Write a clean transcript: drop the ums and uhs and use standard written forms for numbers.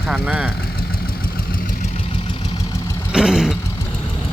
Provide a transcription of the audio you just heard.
คานหน้า